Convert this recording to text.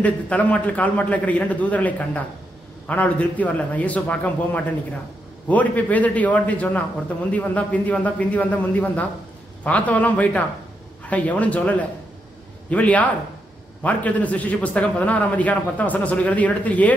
தலைமாட்டில் கால்மாட்டில் இருக்கிற 2 தூதர்களை கண்டான். ஆனால் அவளுக்கு திருப்தி வரல. நான் இயேசுவை பார்க்காம போக மாட்டேன்னு நிற்கிறான். ஓடி போய் பேதுருட்ட யோவான்ட்டையும் சொன்னான். ஒருத்தன் முந்தி வந்தான், பிந்தி வந்தான், பிந்தி வந்தான், முந்தி வந்தான், பார்த்தவெல்லாம் போயிட்டான். ஆனால் எவனும் சொல்லலை. இவள் யார்? மார்க் எழுதின சுவிசேஷ புஸ்தகம் 16ஆம் அதிகாரம் 10ஆம் வசனம் சொல்கிறது, இவரிடத்தில்